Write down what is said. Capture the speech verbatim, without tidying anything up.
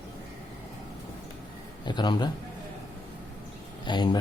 এখন আমরা।